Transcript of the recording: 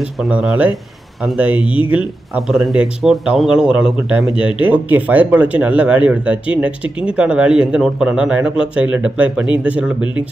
Use பண்ணதுனால அந்த eagle அப்புறம் 2 எக்ஸ்போ டவுன்காலும் ஓரளவுக்கு டேமேஜ் ஆகிட்டு. ஓகே, ஃபயர் பால் வச்சு நல்ல வேல்யூ எடுத்தாச்சு. நெக்ஸ்ட் கிங்குக்கான வேல்யூ எங்கே நோட் பண்ணனா 9 o'clock சைடில் டெப்ளாய் பண்ணி இந்த சைடில் உள்ள பில்டிங்ஸ்.